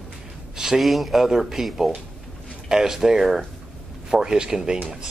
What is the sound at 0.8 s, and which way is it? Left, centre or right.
Speech, centre.